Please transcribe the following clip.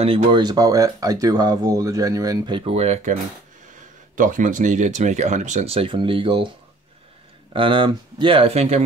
Any worries about it, I do have all the genuine paperwork and documents needed to make it 100% safe and legal. And yeah, I think I'm